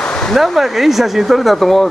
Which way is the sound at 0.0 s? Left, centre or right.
Centre.